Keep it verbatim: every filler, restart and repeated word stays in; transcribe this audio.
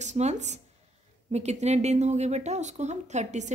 Months में कितने दिन हो गए बेटा, उसको हम थर्टी से।